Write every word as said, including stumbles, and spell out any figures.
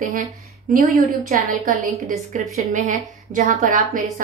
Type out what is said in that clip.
हैं। New YouTube channel का link description में है, जहां पर आप मेरे साथ।